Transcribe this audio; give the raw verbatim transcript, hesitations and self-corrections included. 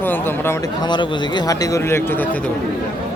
পর্যন্ত মোটামুটি খামারে বুঝে কি হাঁটি করলে একটু তথ্য দেবো।